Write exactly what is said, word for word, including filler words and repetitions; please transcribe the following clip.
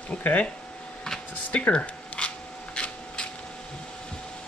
Okay, it's a sticker.